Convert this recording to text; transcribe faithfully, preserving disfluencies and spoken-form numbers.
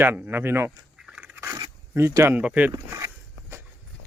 จั่นนะพี่น้อง มีจั่นประเภท